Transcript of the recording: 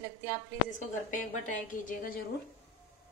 लगती है। आप प्लीज़ इसको घर पे एक बार ट्राई कीजिएगा ज़रूर।